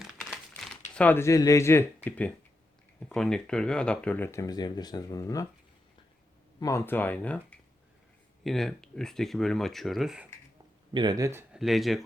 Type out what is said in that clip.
Sadece LC tipi konnektör ve adaptörleri temizleyebilirsiniz bununla. Mantığı aynı. Yine üstteki bölümü açıyoruz. Bir adet LC.